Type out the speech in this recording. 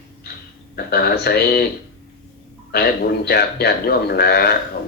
ก็อาศัยสายบุญจากญาติโยมล่ะ